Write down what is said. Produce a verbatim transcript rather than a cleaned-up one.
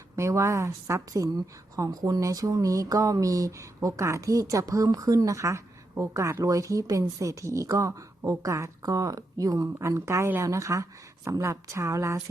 ไม่ว่าทรัพย์สินของคุณในช่วงนี้ก็มีโอกาสที่จะเพิ่มขึ้นนะคะ โอกาสรวยที่เป็นเศรษฐีก็โอกาสก็อยู่อันใกล้แล้วนะคะสำหรับชาวราศี